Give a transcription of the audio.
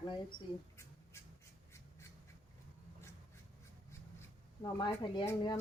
เลย FC หน่อไม้ไผ่เลี้ยงเนื้อ